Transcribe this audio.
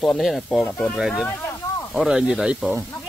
ទាន់នេះពងអត់ទាន់រែងទៀតអូរែងទៀតអីពង។